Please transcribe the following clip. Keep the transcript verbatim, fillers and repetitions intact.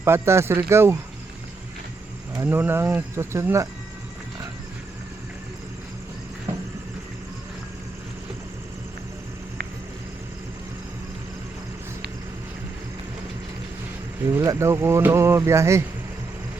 Pata, Surigao. Ano nang sitwasyon na? Eh, wala daw ko no biyahe.